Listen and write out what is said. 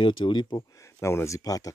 Yote ulipo na unazipata.